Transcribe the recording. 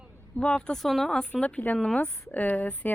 Bu hafta sonu aslında planımız